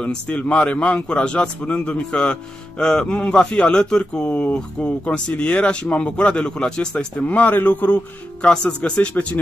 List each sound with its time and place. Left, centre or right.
0.0 s speech: centre
4.3 s speech: left